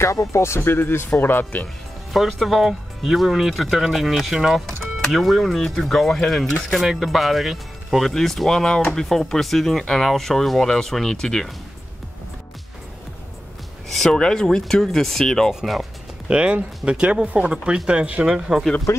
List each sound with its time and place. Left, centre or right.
0.0 s speech: left
0.6 s speech: left
1.2 s speech: left
2.1 s speech: centre
13.9 s speech: centre
15.6 s speech: centre
16.3 s speech: right
18.9 s speech: left